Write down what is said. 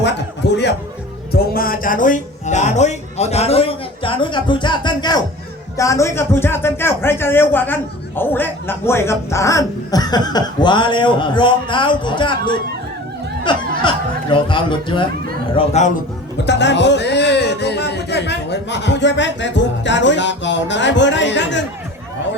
วัดทูเรียบส่งมาจานุ้ยจานุ้ย เอาจานุ้ย จานุ้ยกับสุชาติท่านแก้วจานุ้ยกับสุชาติท่านแก้วใครจะเร็วกว่ากันเอาและหนักมวยกับทหาร ว่าเร็วรองเท้าสุชาติหลุด รองเท้าหลุดใช่ไหม รองเท้าหลุดตัดได้เบอร์ นี่ ส่งมาผู้ช่วยแป๊ะ สวยมาก ผู้ช่วยแป๊ะแต่ถูกจานุ้ย กีฬาเก่านะครับ ได้เบอร์ได้อีกครั้งหนึ่งเอา